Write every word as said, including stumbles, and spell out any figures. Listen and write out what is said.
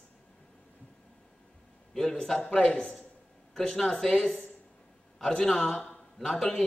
You will be surprised. Krishna says, Arjuna, not only